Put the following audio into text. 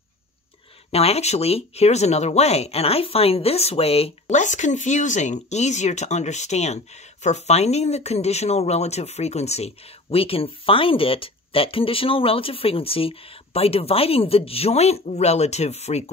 Now, actually, here's another way, and I find this way less confusing, easier to understand. For finding the conditional relative frequency, we can find it, that conditional relative frequency, by dividing the joint relative frequency.